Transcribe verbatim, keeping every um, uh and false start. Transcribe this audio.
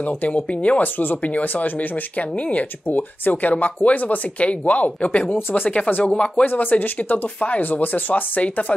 Não tem uma opinião, as suas opiniões são as mesmas que a minha. Tipo, se eu quero uma coisa, você quer igual. Eu pergunto se você quer fazer alguma coisa, você diz que tanto faz, ou você só aceita fazer.